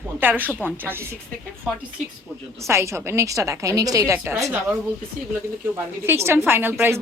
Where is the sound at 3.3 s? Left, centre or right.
Right.